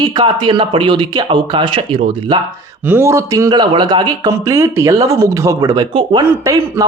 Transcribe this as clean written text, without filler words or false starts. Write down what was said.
ಈ ಖಾತೆಯನ್ನ ಪಡೆಯೋದಿಕ್ಕೆ ಅವಕಾಶ ಇರೋದಿಲ್ಲ. 3 ತಿಂಗಳ ಒಳಗಾಗಿ ಕಂಪ್ಲೀಟ್ ಎಲ್ಲವೂ ಮುಗ್ದು ಹೋಗ್ಬಿಡಬೇಕು. ಒನ್ ಟೈಮ್ ನಾವು.